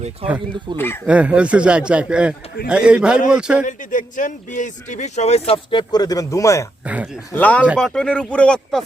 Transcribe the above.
খাওয়া কিন্তু ফুল হইছে। হ্যাঁ, আচ্ছা, যাক যাক, এই ভাই বলছে। চ্যানেলটি দেখছেন বিএইচ টিভি, সবাই সাবস্ক্রাইব করে দেবেন। ধুমায়া লাল বাটনের উপরে অত্যাচার।